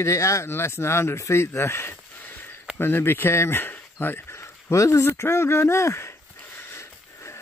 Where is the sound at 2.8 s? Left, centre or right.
Left.